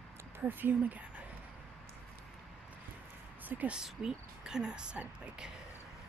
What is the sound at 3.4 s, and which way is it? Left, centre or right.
Speech, right.